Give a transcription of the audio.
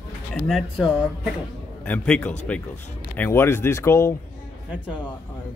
And that's pickle. And pickles. And what is this called? That's a